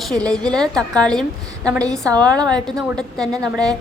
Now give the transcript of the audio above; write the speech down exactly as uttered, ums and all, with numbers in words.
ആവശ്യമില്ല. ഇതിൽ തക്കാളിയും നമ്മുടെ ഈ സവാള വഴറ്റുന്ന കൂട്ടത്തിൽ തന്നെ നമ്മുടെ.